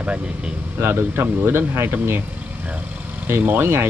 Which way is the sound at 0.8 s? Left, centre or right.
Right.